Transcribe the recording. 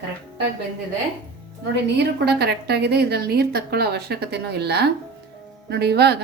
ಕರೆಕ್ಟಾಗಿ ಬೆಂದಿದೆ ನೋಡಿ. ನೀರು ಕೂಡ ಕರೆಕ್ಟಾಗಿದೆ. ಇದರಲ್ಲಿ ನೀರು ತಕ್ಕೊಳ್ಳೋ ಅವಶ್ಯಕತೆಯೂ ಇಲ್ಲ ನೋಡಿ. ಇವಾಗ.